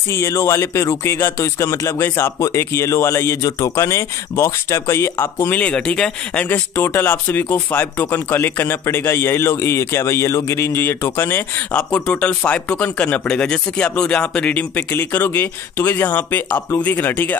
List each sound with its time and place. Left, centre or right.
0.1 s a man's voice: left
5.5 s speech: centre
6.5 s a man's voice: left
11.7 s speech: centre
14.9 s speech: left